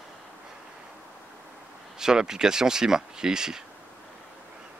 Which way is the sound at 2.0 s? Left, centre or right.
Centre.